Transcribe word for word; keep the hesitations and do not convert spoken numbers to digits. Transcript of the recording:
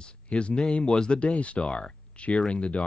His name was the Day Star, cheering the dark.